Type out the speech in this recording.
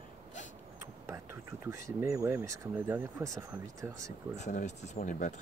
Pas tout, tout, tout filmé, ouais, mais c'est comme la dernière fois, ça fera 8 heures, c'est cool. C'est un investissement, les batteries.